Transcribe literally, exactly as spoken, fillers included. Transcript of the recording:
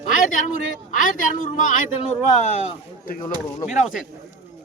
ஆயிரத்தி இரநூறு, ஆயிரத்தி இரநூறு ரூபா, ஆயிரத்தி இரநூறு ரூபா. மீரா ஹுசேன்.